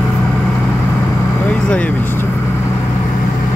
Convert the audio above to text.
No i zajebiście.